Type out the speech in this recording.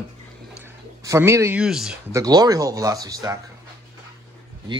For me to use the Gloryhole velocity stack, you